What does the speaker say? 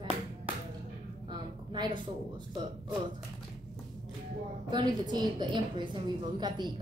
Okay. Knight of Swords for Earth. We don't need the Empress in reverse. We got the